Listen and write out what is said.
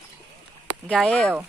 Gael.